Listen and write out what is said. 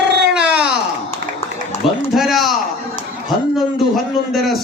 ಬಂಧನ 11-11ರ.